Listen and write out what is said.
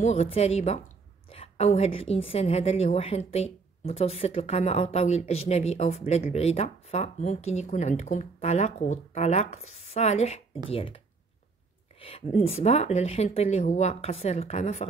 مغتربه، او هذا الإنسان هذا اللي هو حنطي متوسط القامة او طويل، أجنبي او في بلاد البعيدة، فممكن يكون عندكم الطلاق، والطلاق في الصالح ديالك. بالنسبة للحنطي اللي هو قصير القامة.